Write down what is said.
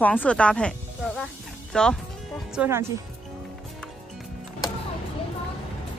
黄色搭配。走吧。走，坐上去。